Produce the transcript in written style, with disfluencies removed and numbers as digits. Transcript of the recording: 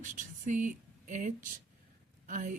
Next CHI.